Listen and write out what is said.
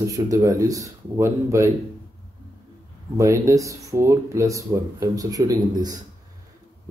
Substitute the values 1 by minus 4 plus 1. I am substituting in this.